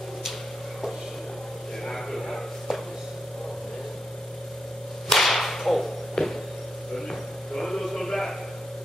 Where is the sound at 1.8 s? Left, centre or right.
Centre.